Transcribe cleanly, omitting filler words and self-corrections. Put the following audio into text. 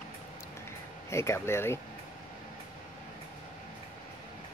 Hiccup Lily.